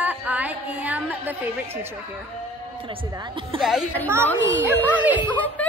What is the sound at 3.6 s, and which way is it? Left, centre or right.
Speech, centre.